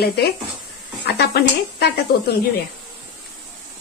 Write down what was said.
ते आता आपण हे ताटात ओतून घेऊया.